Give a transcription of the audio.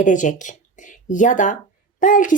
Edecek. Ya da belki.